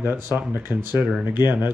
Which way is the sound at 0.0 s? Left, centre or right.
Right.